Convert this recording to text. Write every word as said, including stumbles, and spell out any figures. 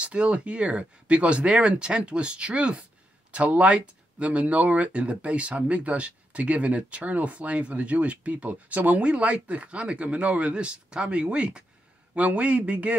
Still here, because their intent was truth, to light the menorah in the Beis Hamikdash, to give an eternal flame for the Jewish people. So when we light the Hanukkah menorah this coming week, when we begin